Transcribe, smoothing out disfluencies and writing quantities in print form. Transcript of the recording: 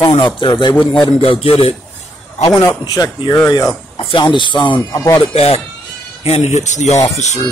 Phone up there. They wouldn't let him go get it. I went up and checked the area. I found his phone. I brought it back, handed it to the officers.